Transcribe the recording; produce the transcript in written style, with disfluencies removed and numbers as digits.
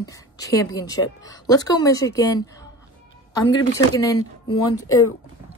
Championship. Let's go, Michigan. I'm going to be checking in once.